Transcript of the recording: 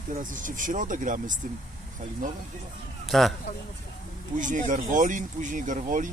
Teraz jeszcze w środę gramy z tym Halinowem chyba? Tak. Później Garwolin, później Garwolin.